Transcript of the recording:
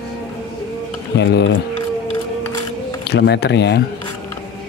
Ya lur, kilometernya.